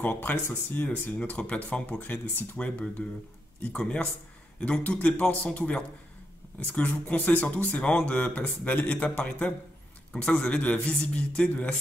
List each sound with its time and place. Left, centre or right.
0.0 s speech: left
2.0 s speech: left
2.5 s speech: centre
3.7 s a sound: centre
4.6 s speech: left
10.9 s a sound: centre